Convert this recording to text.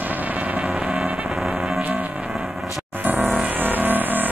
(no speech)